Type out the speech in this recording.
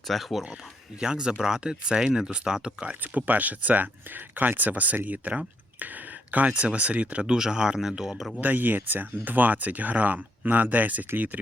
Це хвороба. Як забрати цей недостаток кальцію? По-перше, це кальцієва селітра. Кальцієва селітра дуже гарне добриво. Дається 20 грам на 10 літрів.